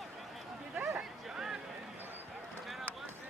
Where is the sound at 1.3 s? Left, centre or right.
Centre.